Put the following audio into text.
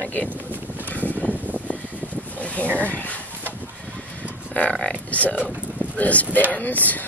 I get in here. Alright, so this bends.